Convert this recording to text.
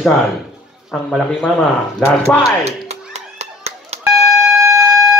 Ang malaking mama. Last 5.